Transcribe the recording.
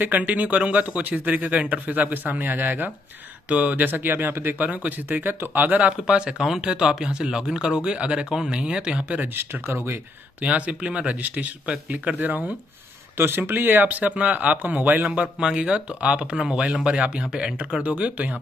Continue करूंगा तो कुछ इस तरीके का इंटरफेस आपके सामने आ जाएगा। तो जैसा कि आप यहाँ पे देख पा रहे हो कुछ इस तरीके का। तो अगर आपके पास अकाउंट है तो आप यहाँ से लॉगिन करोगे, अगर अकाउंट नहीं है तो यहाँ पे रजिस्टर करोगे। तो यहाँ सिंपली मैं रजिस्ट्रेशन पर क्लिक कर दे रहा हूँ। तो सिंपली ये आपसे अपना आपका मोबाइल नंबर मांगेगा, तो आप अपना मोबाइल नंबर आप यहाँ पे एंटर कर दोगे। तो यहाँ।